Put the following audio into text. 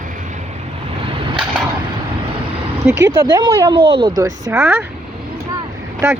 Нікіта, де моя молодость, а? Так.